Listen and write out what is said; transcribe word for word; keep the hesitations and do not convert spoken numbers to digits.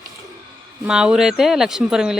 మా ఊరైతే లక్ష్మీపురం.